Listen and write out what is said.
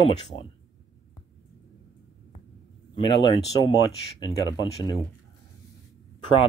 So much fun. I mean, I learned so much and got a bunch of new products.